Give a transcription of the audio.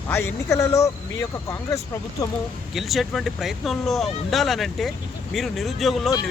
ఆ ఎన్నికలలో మీ యొక్క కాంగ్రెస్ ప్రభుత్వము గెలిచేటువంటి ప్రయత్నంలో ఉండాలనంటే మీరు నిరుద్యోగుల్లో.